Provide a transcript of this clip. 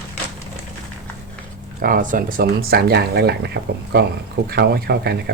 ก็ส่วนผสม 3 อย่างหลักๆนะครับ ผมก็คลุกเคล้าให้เข้ากันนะครับ